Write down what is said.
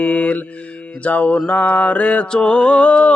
যাও না রে।